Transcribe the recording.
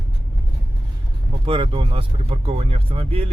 Попереду у нас припарковані автомобілі.